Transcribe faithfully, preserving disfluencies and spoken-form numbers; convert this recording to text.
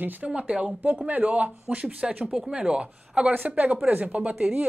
Gente tem uma tela um pouco melhor, um chipset um pouco melhor. Agora você pega, por exemplo, a bateria.